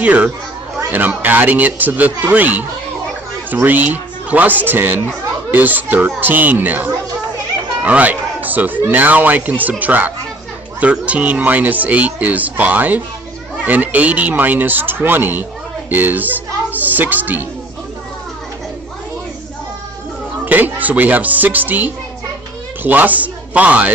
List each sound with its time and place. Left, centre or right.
0.0 s speech: centre
20.4 s speech: right